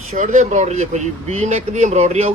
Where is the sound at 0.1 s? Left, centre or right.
Right.